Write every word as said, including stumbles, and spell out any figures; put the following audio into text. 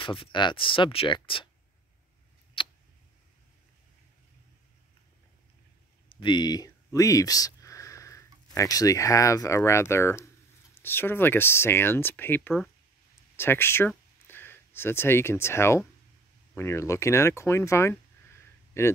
Of that subject, the leaves actually have a rather sort of like a sandpaper texture. So that's how you can tell when you're looking at a coin vine. And it